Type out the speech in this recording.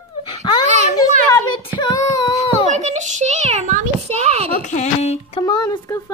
I want to stop it too. Well, we're gonna share. Mommy said. Okay, come on, let's go.